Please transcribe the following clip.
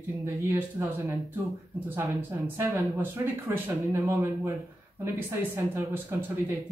Between the years 2002 and 2007 was really crucial in a moment where Olympic Studies Center was consolidating.